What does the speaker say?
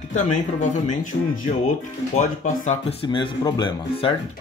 Que também provavelmente um dia ou outro pode passar com esse mesmo problema, certo?